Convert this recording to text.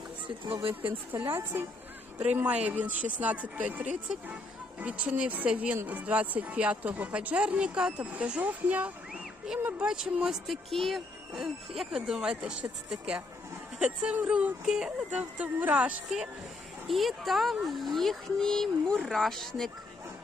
Світлових інсталяцій. Приймає він з 16:30. Відчинився він з 25-го października, тобто жовтня. І ми бачимо ось такі, як ви думаєте, що це таке? Це мрувки, тобто мурашки. І там їхній мурашник.